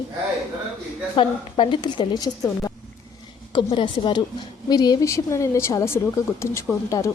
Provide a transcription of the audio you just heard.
పండితులు తెలియజేస్తూ ఉన్నారు. కుంభరాశి వారు మీరు ఏ విషయంలోనైనా చాలా సులువుగా గుర్తుంచుకుంటారు.